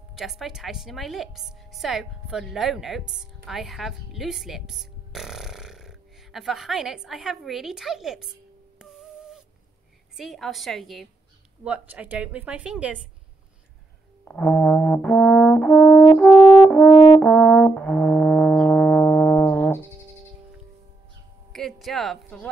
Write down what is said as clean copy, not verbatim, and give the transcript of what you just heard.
Just by tightening my lips. So for low notes, I have loose lips. And for high notes, I have really tight lips. See, I'll show you. Watch, I don't move my fingers. Good job. For